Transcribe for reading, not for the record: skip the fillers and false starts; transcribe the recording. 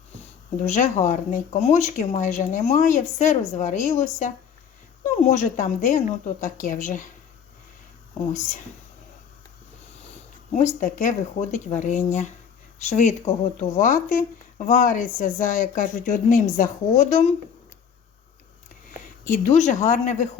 Дуже гарний. Комочків майже немає, все розварилося. Ну, може, там де, ну то таке вже. Ось. Ось таке виходить варення. Швидко готувати, вариться за, як кажуть, одним заходом. І дуже гарне виходить.